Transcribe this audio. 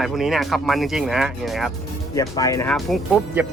พวกนี้เนี่ยขับมันจริงๆนะฮะนี่นะครับเหยียบไปนะฮะพุ่งปุ๊บเหยียบ